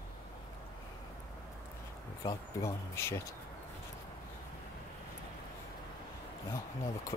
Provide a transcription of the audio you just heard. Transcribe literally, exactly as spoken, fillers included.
We got behind the shit. Now, another quick.